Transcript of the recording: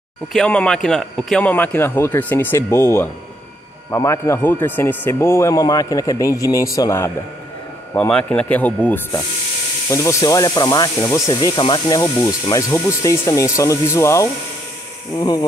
O que é uma máquina router CNC boa? Uma máquina router CNC boa é uma máquina que é bem dimensionada, uma máquina que é robusta. Quando você olha para a máquina, você vê que a máquina é robusta, mas robustez também só no visual não.